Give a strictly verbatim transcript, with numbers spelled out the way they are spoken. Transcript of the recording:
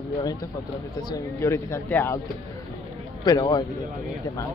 Ovviamente ha fatto una prestazione migliore di tante altre, però evidentemente manca.